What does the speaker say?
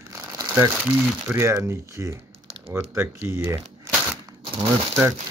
Такие пряники. Вот такие. Вот так.